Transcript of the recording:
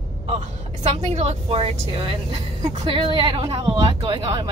Oh, something to look forward to, and clearly I don't have a lot going on in my